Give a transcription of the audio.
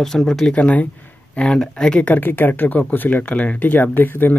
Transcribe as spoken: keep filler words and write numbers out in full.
Option पर click करना है एंड एक एक करके कैरेक्टर को आपको सिलेक्ट कर लेना है, ठीक है। आप देख सकते हैं।